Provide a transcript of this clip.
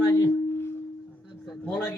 कोणाची? बोला.